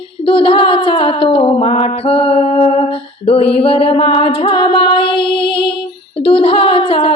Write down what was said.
दुधाचा तो माठ, डोईवर माझ्या बाई दुधाचा.